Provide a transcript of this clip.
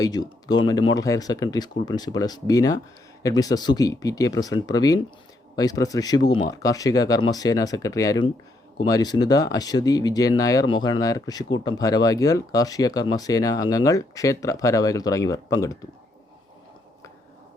Baiju, Government Model Higher Secondary School Principal S Beena, Headmistress Sukhi, PTA President Praveen, Vice President Shivakumar, കാർഷിക കർമ്മസേന secretary Arun, Kumari Sunitha, Aswathy, Vijayan Nair, Mohanan Nair, കൃഷിക്കൂട്ടം ഭാരവാഹികൾ, കാർഷിക കർമ്മസേന അംഗങ്ങൾ, ക്ഷേത്ര ഭാരവാഹികൾ തുടങ്ങിയവർ പങ്കെടുത്തു.